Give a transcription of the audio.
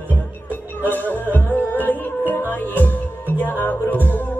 เอ๋ยใคร อยากรู้